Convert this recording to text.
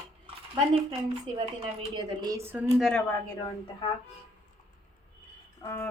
ಬನ್ನಿ ಫ್ರೆಂಡ್ಸ್, ಇವತ್ತಿನ ವಿಡಿಯೋದಲ್ಲಿ ಸುಂದರವಾಗಿರುವಂತಹ.